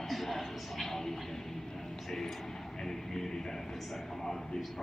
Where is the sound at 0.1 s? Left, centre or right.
Centre.